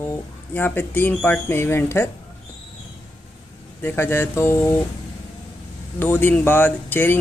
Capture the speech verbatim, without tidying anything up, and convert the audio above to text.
तो यहाँ पे तीन पार्ट में इवेंट है। देखा जाए तो दो दिन बाद चेरिंग।